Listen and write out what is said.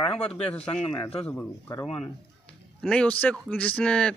वो तो वैसे संग में है तो सब करवाना। नहीं, उससे जिसने।